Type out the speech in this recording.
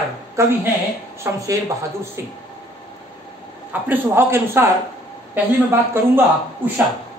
कवि हैं शमशेर बहादुर सिंह। अपने स्वभाव के अनुसार पहले मैं बात करूंगा उषा।